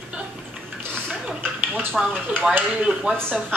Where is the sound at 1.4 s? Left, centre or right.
Right.